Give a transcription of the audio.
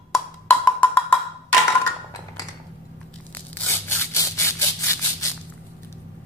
(no speech)